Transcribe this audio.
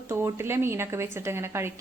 തോട്ടിലെ മീനൊക്കെ വെച്ചിട്ട് ഇങ്ങനെ കഴിക്കും.